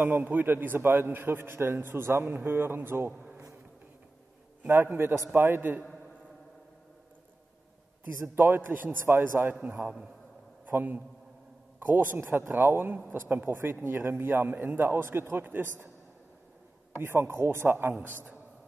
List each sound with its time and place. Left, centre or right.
0.2 s a man's voice: right
4.6 s a man's voice: right
8.2 s a man's voice: right
9.5 s a man's voice: right
16.9 s a man's voice: right